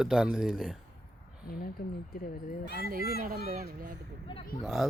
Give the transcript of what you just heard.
அந்நிலையிலே. எனக்கு நித்திர வருது. அந்த இது நடந்ததான் விளையாட்டு போட்டி. அது.